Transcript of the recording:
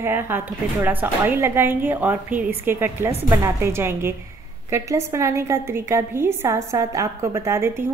है हाथों पे थोड़ा सा ऑयल लगाएंगे और फिर इसके कटलस बनाते जाएंगे। कटलस बनाने का तरीका भी साथ साथ आपको बता देती हूँ।